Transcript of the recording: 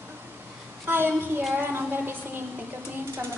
Hi, I'm Kiara, and I'm going to be singing Think of Me from the